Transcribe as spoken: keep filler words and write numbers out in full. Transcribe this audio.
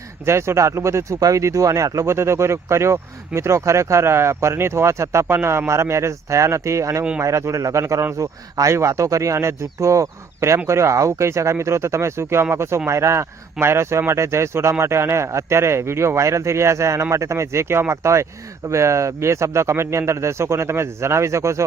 જયેશ સોઢા આટલું બધું છુપાવી દીધું અને આટલો બધો દગો કર્યો. મિત્રો, ખરેખર અ, પરિણીત હોવા છતાં પણ અ, મારા મેરેજ થયા નથી અને હું માયરા જોડે લગ્ન કરવાનો છું, આવી વાતો કરી અને જૂઠો પ્રેમ કર્યો, આવું કહી શકાય. મિત્રો, તો તમે શું કહેવા માગો છો માયરા માયરા સોયા માટે, જયેશ સોઢા માટે? અને અત્યારે વિડીયો વાયરલ થઈ રહ્યા છે, એના માટે તમે જે કહેવા માગતા હોય બે- બે શબ્દ કમેન્ટની અંદર દર્શકોને તમે જણાવી શકો છો.